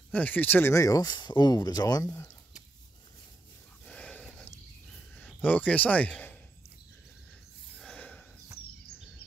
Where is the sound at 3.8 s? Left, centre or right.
Centre.